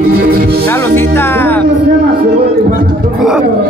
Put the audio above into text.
Saludcita.